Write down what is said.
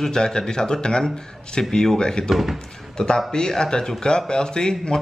Sudah jadi satu dengan CPU kayak gitu. Tetapi ada juga PLC.